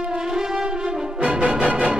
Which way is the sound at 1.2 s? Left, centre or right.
Right.